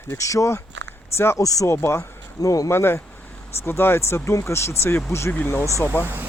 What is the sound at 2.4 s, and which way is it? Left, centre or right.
Speech, left.